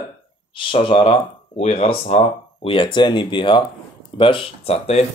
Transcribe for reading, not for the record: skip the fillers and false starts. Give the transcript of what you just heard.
الشجرة ويغرسها ويعتني بها باش تعطيه.